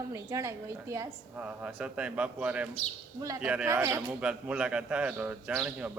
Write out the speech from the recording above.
હમણાં જણાવ્યો ઇતિહાસ. હા, છતાંય બાપુ હારે ત્યારે મુલાકાત થાય. આગળ મુલાકાત થાય તો જાણ્યું.